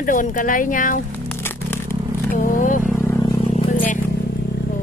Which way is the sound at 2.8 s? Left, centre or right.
Centre.